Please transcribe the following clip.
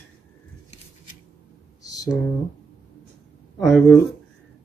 So I will